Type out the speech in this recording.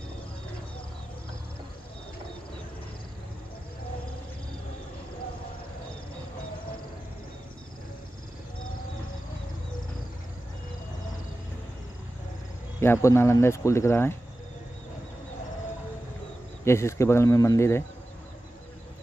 ये आपको नालंदा स्कूल दिख रहा है, जैसे इसके बगल में मंदिर है।